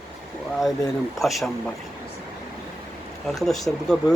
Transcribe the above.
Vay benim paşam bak. Arkadaşlar bu da böyle.